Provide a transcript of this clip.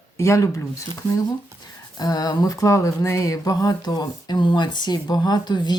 Я люблю цю книгу. Ми вклали в неї багато емоцій, багато.